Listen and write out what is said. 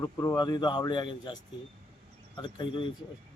ಕುಡುಕರು ಅದು ಇದು ಹಾವಳಿ ಆಗಿದೆ ಜಾಸ್ತಿ. ಅದಕ್ಕೆ ಇದು.